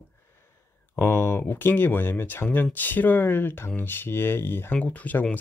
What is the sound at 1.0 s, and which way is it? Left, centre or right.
Speech, left.